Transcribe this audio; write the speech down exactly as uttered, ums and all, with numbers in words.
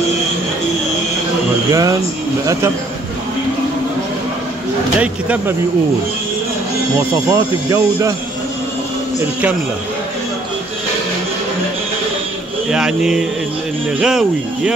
مرجان بأتب زي الكتاب ما بيقول، مواصفات الجودة الكاملة. يعني اللي غاوي.